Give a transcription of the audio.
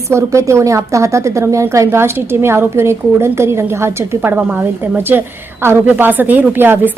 સ્વરૂપે તેઓને આપતા હતા. તે દરમિયાન ક્રાઇમ બ્રાન્ચની ટીમે આરોપીઓને કોર્ડન કરી રંગે હાથ ઝડપી પાડવામાં આવેલ, તેમજ આરોપીઓ પાસેથી રૂપિયા 20.